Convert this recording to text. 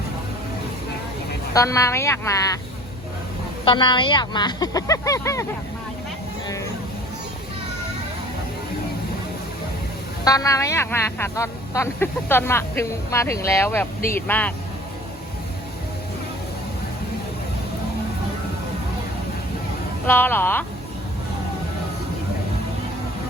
ตอนมาไม่อยากมา ตอนมาไม่อยากมา อยากมาใช่ไหม เออตอนมาไม่อยากมาค่ะ ตอนมาถึงแล้วแบบดีดมาก รอเหรอ?